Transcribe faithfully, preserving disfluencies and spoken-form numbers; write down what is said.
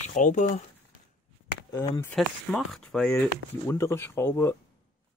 Schraube ähm, festmacht, weil die untere Schraube